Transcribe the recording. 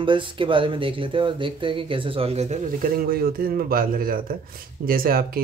Numbers के बारे में देख लेते हैं और देखते हैं कि कैसे सॉल्व करते हैं। रिकरिंग वही होती है जिनमें बार लग जाता है, जैसे आपकी।